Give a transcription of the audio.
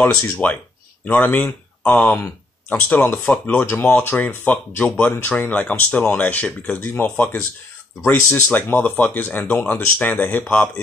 Regardless he's white. You know what I mean? I'm still on the fuck Lord Jamar train, fuck Joe Budden train. Like, I'm still on that shit because these motherfuckers racist like motherfuckers and don't understand that hip hop.